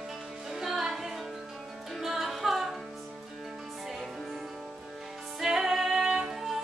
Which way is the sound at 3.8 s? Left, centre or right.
Centre.